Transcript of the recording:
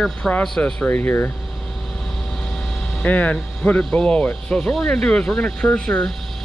Process right here and put it below it. So what we're going to do is we're going to cursor.